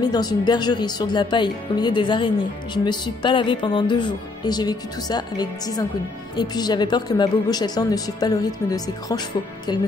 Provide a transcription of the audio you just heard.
Mis dans une bergerie, sur de la paille, au milieu des araignées. Je me suis pas lavée pendant 2 jours et j'ai vécu tout ça avec 10 inconnus. Et puis j'avais peur que ma bobo Shetland ne suive pas le rythme de ses grands chevaux, qu'elle ne